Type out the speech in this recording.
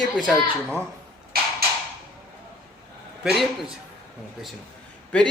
பீஸாக வச்சுக்கணும். பெரிய பீஸ் பேசணும். பெரிய.